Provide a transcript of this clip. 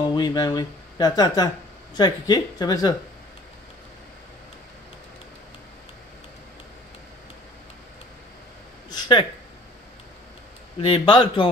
Oui, ben oui. Puis attends, attends. Check, ok? Check ça. Check. Les balles qu'on